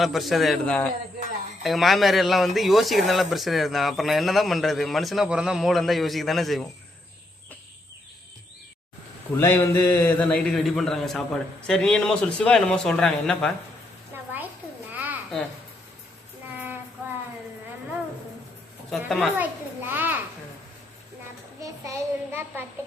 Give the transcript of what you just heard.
Pressure ஏறுதான். எங்கள் மாமியார் எல்லாம் வந்து யோசிக்கிறதுனால ப்ரெஷர் ஏறுதான். அப்புறம் நான் என்ன தான் பண்ணுறது? மனுஷனாக பிறந்தா மூளை இருந்தால் யோசிக்க தானே செய்வோம். குள்ளாய் வந்து ஏதோ நைட்டுக்கு ரெடி பண்ணுறாங்க சாப்பாடு. சரி, நீ என்னமோ சொல்லு. சிவா என்னமோ சொல்கிறாங்க, என்னப்பா? நான் வயிற்றுல ஆ. நான் சத்தமா. வயிற்றுல நான் அப்படியே சைலண்டா பத்து.